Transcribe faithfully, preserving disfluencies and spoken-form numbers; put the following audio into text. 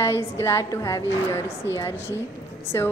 Guys, glad to have you here, C R G. So.